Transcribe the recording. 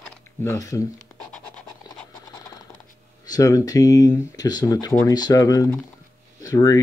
Nothing. 17, kissing the 27. 3.